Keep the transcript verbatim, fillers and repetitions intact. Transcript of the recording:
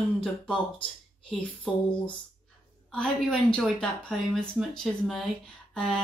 Thunderbolt he falls. I hope you enjoyed that poem as much as me. Um,